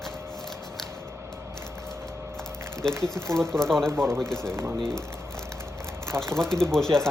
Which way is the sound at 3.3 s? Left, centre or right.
Centre.